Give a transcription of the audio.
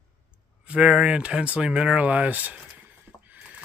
Very intensely mineralized.